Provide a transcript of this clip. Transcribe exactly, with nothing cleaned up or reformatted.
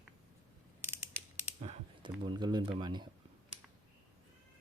อ่ะแต่บุญก็ลื่นประมาณนี้ครับ